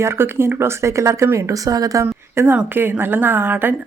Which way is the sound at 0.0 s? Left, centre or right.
Right.